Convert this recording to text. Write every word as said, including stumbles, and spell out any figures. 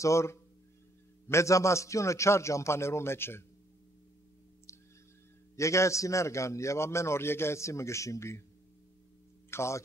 Այսօր մեծամասնությունը չար ճամփաներու մեջ է։ Եկեղեցիներ կան եւ ամեն օր եկեղեցի մը կշինվի։ Քաղաք։